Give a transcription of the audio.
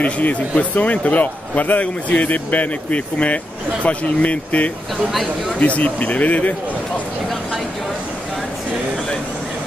Cinesi in questo momento, però guardate come si vede bene qui e come è facilmente visibile, vedete?